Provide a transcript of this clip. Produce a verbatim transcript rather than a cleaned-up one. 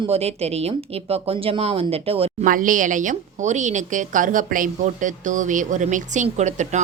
போதே தெரியும். இப்போ கொஞ்சமாக வந்துட்டு ஒரு மல்லி இலையும் ஒரு இனுக்கு கருவேப்பிலையும் போட்டு தூவி ஒரு மிக்சிங் கொடுத்துட்டோம்.